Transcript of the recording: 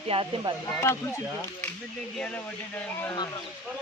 யாத்தையும் பார்த்து. அப்பா குளிச்சுட்டு.